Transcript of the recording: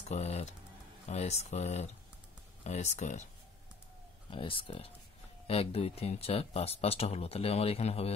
Square, I square, I square, I square, 1 2 3 4 5, পাঁচটা হলো। তাহলে আমার এখানে হবে।